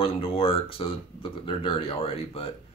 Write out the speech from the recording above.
Them to work, so they're dirty already, but.